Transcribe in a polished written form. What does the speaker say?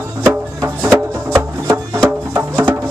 (no speech)